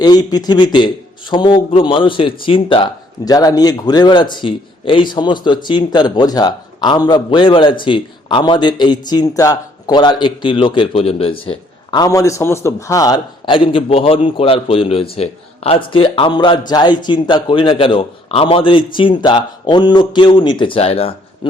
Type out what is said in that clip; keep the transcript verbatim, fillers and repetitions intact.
এই পৃথিবীতে সমগ্র মানুষের চিন্তা যারা নিয়ে ঘুরে বেড়াচ্ছি, এই সমস্ত চিন্তার বোঝা আমরা বয়ে বেড়াচ্ছি। আমাদের এই চিন্তা করার একটি লোকের প্রয়োজন রয়েছে। আমাদের সমস্ত ভার একজনকে বহন করার প্রয়োজন রয়েছে। আজকে আমরা যাই চিন্তা করি না কেন, আমাদের এই চিন্তা অন্য কেউ নিতে চায় না।